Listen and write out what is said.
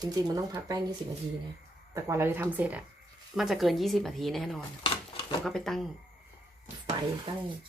จริงๆ มันต้องพักแป้ง 20 นาทีนะ แต่กว่าเราจะทำเสร็จอ่ะ มันจะเกิน 20 นาทีแน่นอน เราก็ไปตั้ง ไฟตั้ง